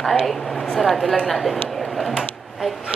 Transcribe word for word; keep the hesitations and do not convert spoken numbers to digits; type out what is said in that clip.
Ay, sarado lang natin yung aircon. I